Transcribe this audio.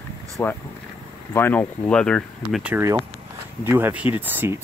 Vinyl leather material. You do have heated seats.